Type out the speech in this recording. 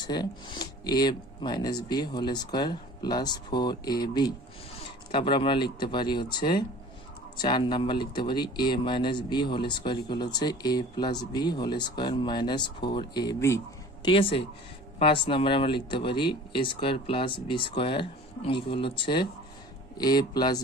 A minus B whole square plus four a b। তারপর আমরা লিখতে পারি হচ্ছে, চার নাম্বার লিখতে পারি, a minus b whole square equal হচ্ছে a plus b whole square minus four a b, ঠিক আছে? পাঁচ নাম্বারে আমরা লিখতে পারি, a square plus b square equal হচ্ছে এ প্লাস।